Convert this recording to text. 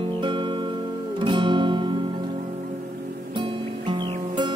(no speech)